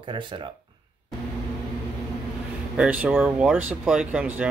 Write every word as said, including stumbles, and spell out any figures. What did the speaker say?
Look at our setup. Alright, so our water supply comes down.